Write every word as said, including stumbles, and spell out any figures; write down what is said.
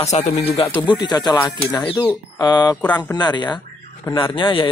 Satu minggu nggak tumbuh dicocol lagi. Nah itu eh, kurang benar ya. Benarnya yaitu.